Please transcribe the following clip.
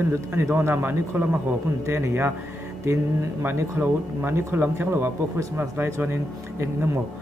a ni dawn a, mahni khaw lama haw hun te a ni a, tin mahni khaw lam kher loah pawh Christmas lai chuanin eng emaw.